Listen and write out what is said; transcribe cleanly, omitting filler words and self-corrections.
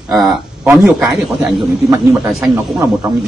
Có nhiều cái để có thể ảnh hưởng đến tim mạch, nhưng mà trà xanh nó cũng là một trong những.